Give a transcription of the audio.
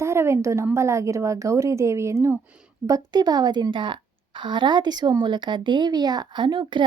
ಅವತಾರವೆಂದು ನಂಬಲಾಗಿರುವ ಗೌರಿ ದೇವಿಯನ್ನು ಭಕ್ತಿಭಾವದಿಂದ ಆರಾಧಿಸುವ ಮೂಲಕ ದೇವಿಯ ಅನುಗ್ರಹ.